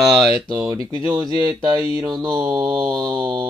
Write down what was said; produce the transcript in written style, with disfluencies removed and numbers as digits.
陸上自衛隊色の